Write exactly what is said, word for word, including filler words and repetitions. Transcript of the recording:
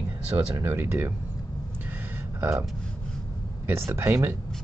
So it's an annuity due. Um, it's the payment.